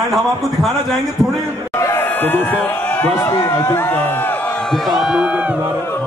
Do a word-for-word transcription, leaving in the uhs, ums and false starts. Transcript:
And हम आपको दिखाना चाहेंगे थोड़े। तो दोस्तों, trust me, I think जितना आप लोगों का इंतजार है।